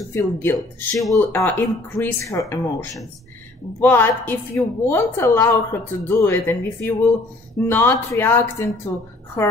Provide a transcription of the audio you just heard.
Feel guilt. She will increase her emotions. But if you won't allow her to do it, and if you will not react into her